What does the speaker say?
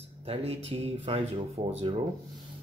Tele T5040.